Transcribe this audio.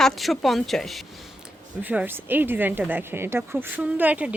750। Viewers, এই ডিজাইনটা দেখেন, এটা খুব সুন্দর একটা।